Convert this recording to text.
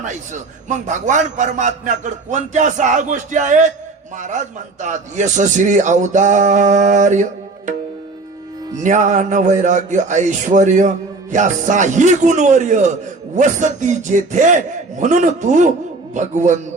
म्हणायचं. मग भगवान परमात्म्याकडे कोणत्या सहा गोष्टी आहेत? महाराज म्हणतात, यशश्री औदार्य, ज्ञान वैराग्य ऐश्वर्य, या साही गुणवर्य वसती जेथे, म्हणून तू भगवंत.